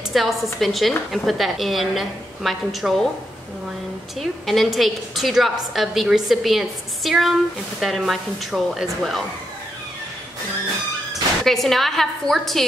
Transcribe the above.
Cell suspension and put that in my control. 1, 2. And then take 2 drops of the recipient's serum and put that in my control as well. 1, 2. Okay, so now I have 4 tubes.